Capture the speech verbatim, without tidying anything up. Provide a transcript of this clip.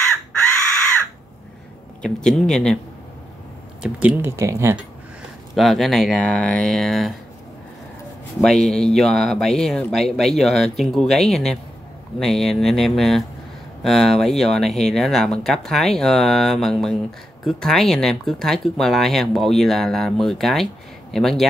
Trăm chín nha anh em, trăm chín cái càng ha. Rồi cái này là bảy giò bảy bảy bảy giò chân cu gáy nha anh em. Cái này anh em à, bảy giò này thì nó là bằng cáp Thái, à, bằng bằng cước Thái nha anh em, cước Thái cước Malai ha. Bộ gì là là mười cái, em bán giá.